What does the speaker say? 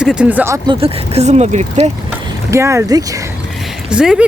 Bisikletimizi atladık. Kızımla birlikte geldik. Zeybek.